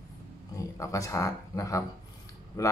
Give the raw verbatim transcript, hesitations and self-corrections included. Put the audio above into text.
นี่เราก็ชาร์จนะครับ